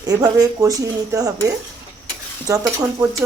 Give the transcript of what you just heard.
এভাবে কষিয়ে নিতে হবে যতক্ষণ পর্যন্ত।